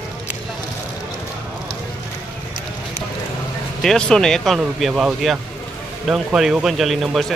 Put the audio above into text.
1391 રૂપિયા ભાવ થયા. ડંખવાળી 39 નંબર છે.